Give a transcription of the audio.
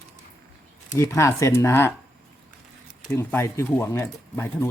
25 เซนนะฮะ ถึงไปที่ห่วงเนี่ยใบธนู